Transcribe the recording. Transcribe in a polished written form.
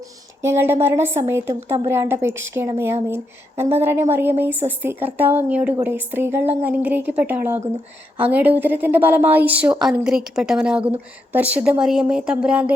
ഞങ്ങളുടെ മരണസമയത്തും തമ്പുരാന്റെ അപേക്ഷിക്കണമേ. ആമേൻ. നന്മ നിറഞ്ഞ മറിയമേ സ്വസ്തി, കർത്താവ് അങ്ങയോടുകൂടെ, സ്ത്രീകളിൽ അങ്ങ് അനുഗ്രഹിക്കപ്പെട്ടവളാകുന്നു. അങ്ങയുടെ ഉദരത്തിന്റെ ഫലമായി ഈശോ അനുഗ്രഹിക്കപ്പെട്ടവനാകുന്നു. പരിശുദ്ധ മറിയമ്മേ തമ്പുരാന്റെ